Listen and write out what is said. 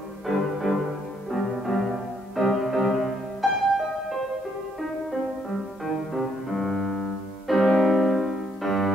(no speech)